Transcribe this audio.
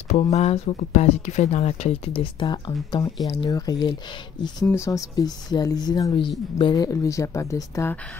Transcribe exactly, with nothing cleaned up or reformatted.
Sportmax, votre page qui fait dans l'actualité des stars en temps et en heure réelle. Ici, nous sommes spécialisés dans le, le Japa des stars.